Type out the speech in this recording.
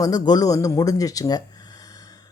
வந்து கொலு வந்து முடிஞ்சிடுச்சுங்க.